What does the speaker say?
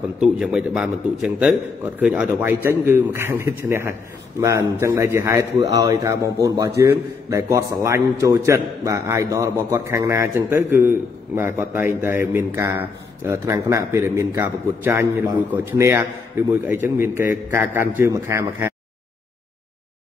បន្ទុកយ៉ាងម៉េចទៅបានបន្ទុកចឹងទៅ គាត់ឃើញឲ្យតែវាយចេញ គឺម្ខាងទៀតឈ្នះហើយ។ បាទ អញ្ចឹងដែលជាហេតុធ្វើឲ្យថាបងប្អូនរបស់យើងដែលគាត់ស្រឡាញ់ចូលចិត្ត បាទ idol របស់គាត់ខាងណាអញ្ចឹងទៅ គឺបាទគាត់តែងតែមានការថ្នាំងថ្នាក់ពេលដែលមានការប្រកួតចាញ់ ឬមួយក៏ឈ្នះ ឬមួយក៏អីចឹង មានគេការកាន់ជើងម្ខាងម្ខាង។